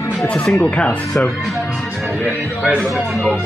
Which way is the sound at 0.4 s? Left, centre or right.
Centre.